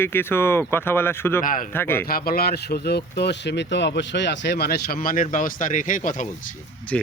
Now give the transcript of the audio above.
কিছু কথা বলার সুযোগ থাকে? কথা বলার সুযোগ তো সীমিত অবশ্যই আছে, মানে সম্মানের ব্যবস্থা রেখেই কথা বলছি। জি।